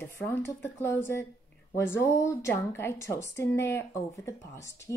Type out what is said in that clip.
The front of the closet was all junk I tossed in there over the past year.